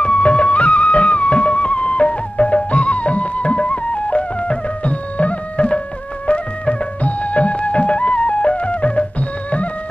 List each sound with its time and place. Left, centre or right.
0.0 s music: left